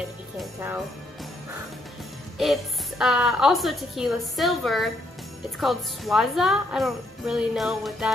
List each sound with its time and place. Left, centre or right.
2.3 s a woman's voice: centre